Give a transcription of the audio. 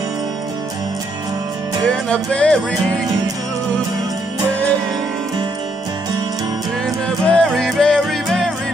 In a very good way. In a very, very, very.